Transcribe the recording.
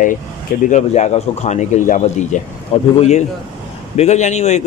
कि बिगल बजा कर उसको खाने के लिए दावत दी जाए। और फिर वो ये बिगल यानी वो एक।